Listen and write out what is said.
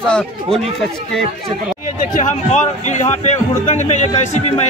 होली के ये देखिए हम और यहाँ पे हुड़दंग में एक ऐसी भी।